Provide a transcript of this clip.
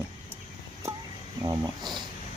ஆமாம்.